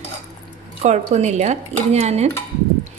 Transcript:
കുഴപ്പമൊന്നുമില്ല. ഇത് ഞാൻ